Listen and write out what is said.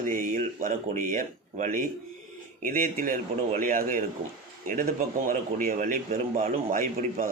பகுதியில் வரக்கூடிய வலி இதயத்தில் ஏற்படும் வலியாக இருக்கும். இடது பக்கம் வரக்கூடிய வலி பெரும்பாலும் வாய்ப்பிடிப்பாக.